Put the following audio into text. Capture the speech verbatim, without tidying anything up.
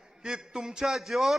की तुमच्या जीवावर.